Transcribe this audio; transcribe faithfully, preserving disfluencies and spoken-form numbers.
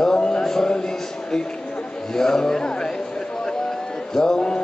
Dan verlies ik jou. Dan.